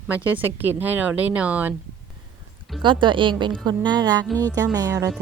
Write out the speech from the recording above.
มาช่วยสะกิดให้เราได้นอน ก็ตัวเองเป็นคนน่ารักนี่เจ้าแมวเรา